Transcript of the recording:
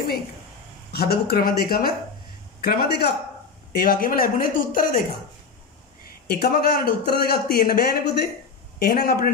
මේක. හදපු ක්‍රම දෙකම ක්‍රම දෙකක්. ඒ වගේම ලැබුණේත් උත්තර දෙකක්. එකම ගානට උත්තර දෙකක් තියෙන්න බෑනේ පුතේ. එහෙනම් අපිට.